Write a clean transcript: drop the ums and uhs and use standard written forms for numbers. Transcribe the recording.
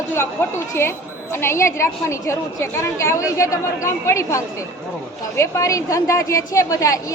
બધું આ ખોટું છે અને અહીંયા જ રાખવાની જરૂર છે, કારણ કે આ વહી જાય તો અમારું ગામ પડી ભાંગશે. વેપારી ધંધા જે છે બધા.